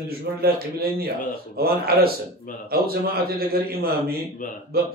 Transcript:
دشمن لای قبلەی نییە، ئەوان حەرەسن. ئەو جەماعەتێ لەگەر ئیمامی بە.